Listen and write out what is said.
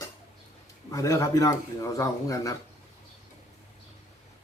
มาเด้อครับพี่น้องเดี๋ยวเราเศร้าของกันครับ